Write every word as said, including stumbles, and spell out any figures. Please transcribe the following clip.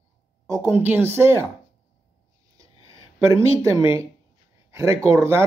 o con quien sea. Permíteme recordar.